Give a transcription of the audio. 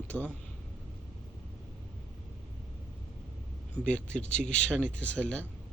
ব্যক্তির চিকিৎসা নিতে চাইলে।